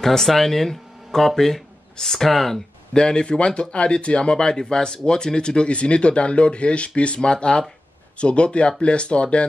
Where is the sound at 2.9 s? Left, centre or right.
Centre.